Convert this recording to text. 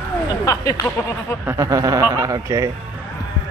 Okay.